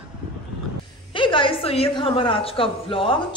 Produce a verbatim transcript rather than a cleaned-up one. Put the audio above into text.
Hey guys, तो ये था हमारा आज का व्लॉग।